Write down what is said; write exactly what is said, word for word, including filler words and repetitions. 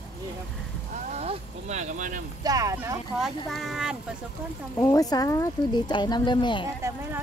นี่ครับ ผมมากับมานำ จ้าเนาะขออยู่บ้านประสบความสำเร็จ โอ้สาธุดีใจนำเด้อแม่ แต่ไม่เรา